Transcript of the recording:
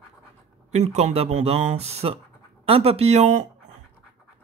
Une corne d'abondance, un papillon.